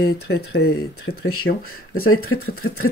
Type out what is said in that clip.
Très, très, très, très chiant. Ça va être très, très, très, très,